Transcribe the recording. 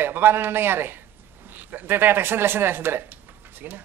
Paano na nangyari? Teka, teka, sandali, sandali, sandali. Sige na.